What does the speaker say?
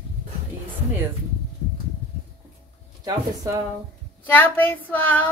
É isso mesmo. Tchau, pessoal. Tchau, pessoal.